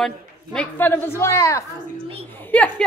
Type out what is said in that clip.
Make fun of his laugh. Yeah.